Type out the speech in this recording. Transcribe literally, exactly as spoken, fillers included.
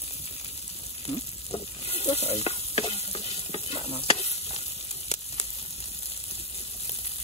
ចុះស្អីដាក់មក។